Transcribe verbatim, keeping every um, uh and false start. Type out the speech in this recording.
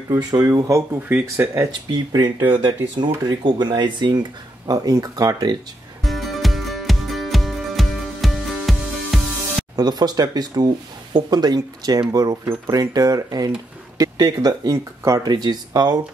To show you how to fix a H P printer that is not recognizing uh, ink cartridge. Now the first step is to open the ink chamber of your printer and take the ink cartridges out.